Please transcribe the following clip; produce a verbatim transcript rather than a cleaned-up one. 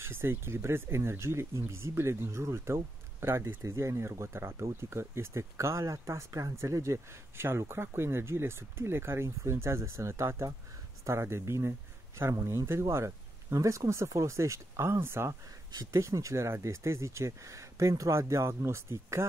Și să echilibrezi energiile invizibile din jurul tău? Radiestezia energoterapeutică este calea ta spre a înțelege și a lucra cu energiile subtile care influențează sănătatea, starea de bine și armonia interioară. Înveți cum să folosești ANSA și tehnicile radiestezice pentru a diagnostica.